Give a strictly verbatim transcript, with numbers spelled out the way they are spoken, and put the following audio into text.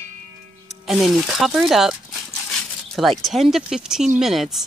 And then you cover it up for like ten to fifteen minutes.